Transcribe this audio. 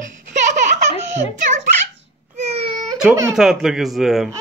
Çok tatlı. Çok mu tatlı kızım?